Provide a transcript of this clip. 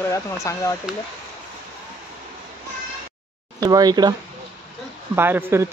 तुम्हाला चांगलं वाटेल तर. हे बघा, इकडं बाहेर फिरत.